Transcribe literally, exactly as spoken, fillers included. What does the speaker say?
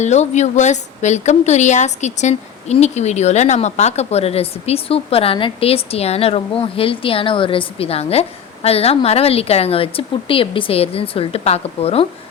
Hello viewers, welcome to Riyas Kitchen. இன்றைக்கி வீடியோவில் நம்ம பார்க்க போகிற ரெசிபி சூப்பரான, டேஸ்டியான, ரொம்பவும் ஹெல்த்தியான ஒரு ரெசிபி தாங்க. அதுதான் மரவள்ளி கிழங்கை வச்சு புட்டு எப்படி செய்கிறதுன்னு சொல்லிட்டு பார்க்க போகிறோம்.